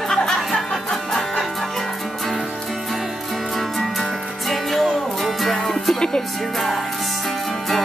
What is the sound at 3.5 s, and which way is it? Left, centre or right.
Music, centre.